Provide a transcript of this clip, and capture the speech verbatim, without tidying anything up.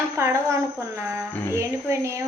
పడవ అనుకున్నా, ఎండిపోయిన.